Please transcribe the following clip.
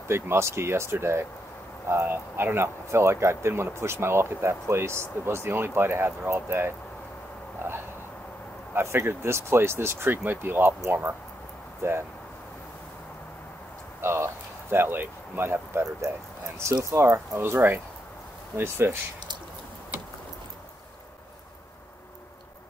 Big muskie yesterday. I don't know. I felt like I didn't want to push my luck at that place. It was the only bite I had there all day. I figured this place, this creek might be a lot warmer than that lake. I might have a better day. And so far, I was right. Nice fish.